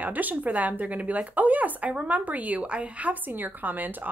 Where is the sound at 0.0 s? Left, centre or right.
Right.